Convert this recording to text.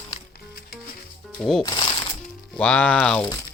โอ้ ว้าว